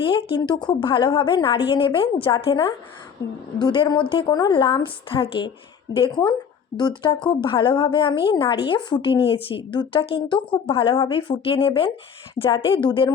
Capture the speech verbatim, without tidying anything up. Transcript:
দিয়ে কিন্তু খুব ভালোভাবে নাড়িয়ে নেবেন, যাতে না দুধের মধ্যে কোনো লাম্পস থাকে। দেখুন, দুধটা খুব ভালোভাবে আমি নাড়িয়ে ফুটিয়ে নিয়েছি। দুধটা কিন্তু খুব ভালোভাবেই ফুটিয়ে নেবেন, যাতে দুধের।